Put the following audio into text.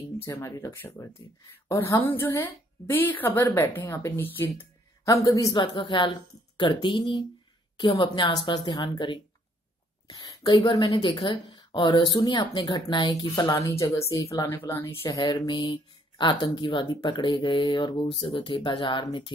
से हमारी रक्षा करते हैं। और हम जो है बेखबर बैठे हैं यहाँ पे निश्चिंत, हम कभी इस बात का ख्याल करते ही नहीं कि हम अपने आसपास ध्यान करें। कई बार मैंने देखा है और सुनी आपने घटनाएं कि फलानी जगह से फलाने फलाने शहर में आतंकवादी पकड़े गए और वो उस जगह थे, बाजार में थे।